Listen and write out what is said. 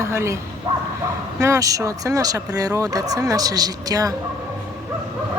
Взагалі. Ну а що, це наша природа, це наше життя.